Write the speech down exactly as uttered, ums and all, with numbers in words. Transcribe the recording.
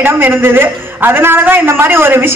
இடம் இருந்தது. அதனாலதான் இந்த மாதிரி ஒரு விஷயம்.